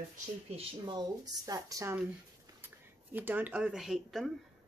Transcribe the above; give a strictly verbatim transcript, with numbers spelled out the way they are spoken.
Cheapish molds, but um, you don't overheat them.